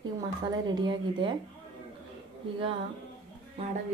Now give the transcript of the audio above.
ಈಗ ಮಸಾಲೆ ರೆಡಿಯಾಗಿದೆ. ಈಗ ಮಾಡೋ.